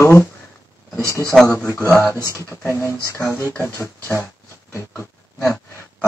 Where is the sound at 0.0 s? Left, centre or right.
Left.